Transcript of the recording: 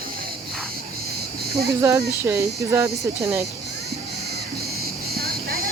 Bu güzel bir şey, güzel bir seçenek.